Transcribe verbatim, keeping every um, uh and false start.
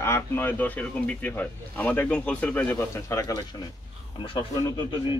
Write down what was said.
আট নয় দশ এরকম বিক্রি হয়। আমাদের একদম হোলসেল প্রাইসে পাচ্ছেন সারা কালেকশনে। আমরা সবসময় নতুন নতুন জিনিস।